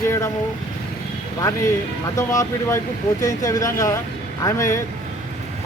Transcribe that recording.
చేయడము, వారిని మత మార్పిడి వైపు ప్రోత్సహించే విధంగా ఆమె.